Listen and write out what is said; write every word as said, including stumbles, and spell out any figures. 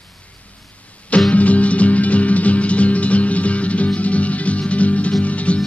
(no speech)